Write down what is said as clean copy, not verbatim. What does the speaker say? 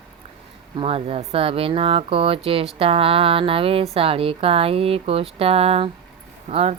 मज सभे नको चेष्टा, नवे साडी काही कोष्टा. अर्थ.